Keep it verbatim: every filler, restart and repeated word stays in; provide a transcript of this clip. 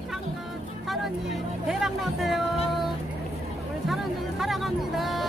찬언니 대박 나세요. 우리 찬언니 사랑합니다.